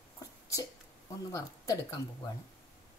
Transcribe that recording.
കുറച്ച് ഒന്ന് വറുത്തെടുക്കാൻ പോവുകയാണ്.